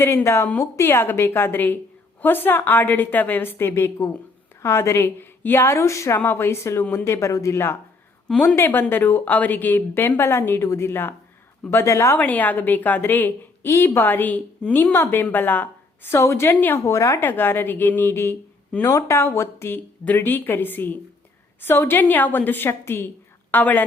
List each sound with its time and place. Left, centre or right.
0.0 s a woman's voice: left
6.1 s speech: left
12.1 s a woman's voice: left
16.2 s speech: left
16.5 s a woman's voice: left
16.8 s speech: left
17.2 s speech: left
18.8 s a woman's voice: left